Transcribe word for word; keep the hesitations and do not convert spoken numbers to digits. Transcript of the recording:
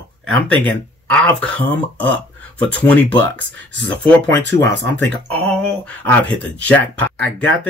And I'm thinking, I've come up for twenty bucks. This is a four point two ounce. I'm thinking, oh, I've hit the jackpot. I got